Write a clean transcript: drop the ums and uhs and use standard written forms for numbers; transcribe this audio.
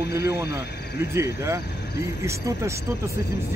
Полмиллиона людей, да, и что-то с этим сделать.